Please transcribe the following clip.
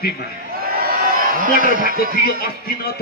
Murder भएको थियो अस्ति न।